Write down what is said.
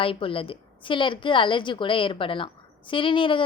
வாய்ப்புள்ளது. சிலருக்கு அலர்ஜி கூட ஏற்படலாம். சிறுநீரக.